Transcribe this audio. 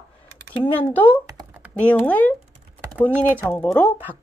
뒷면도 내용을 본인의 정보로 바꿔.